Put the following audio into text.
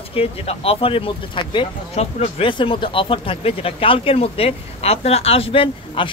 আজকে যেটা অফারের মধ্যে থাকবে, সবগুলো ড্রেসের মধ্যে অফার থাকবে, যেটা কালকের মধ্যে আপনারা আসবেন আর।